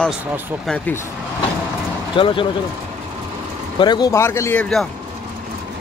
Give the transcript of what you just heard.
735। चलो चलो चलो, परे को बाहर के लिए जा।